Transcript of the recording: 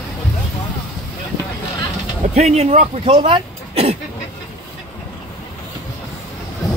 Opinion Rock, we call that.